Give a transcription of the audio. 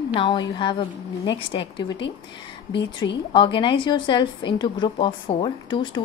Now you have a next activity, B3. Organize yourself into group of 4. Two